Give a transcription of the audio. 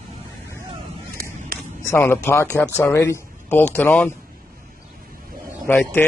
Some of the part caps already bolted on right there.